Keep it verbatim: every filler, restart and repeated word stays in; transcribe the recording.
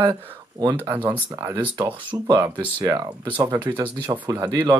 Und ansonsten alles doch super bisher. Bis auf natürlich, dass es nicht auf Full H D läuft.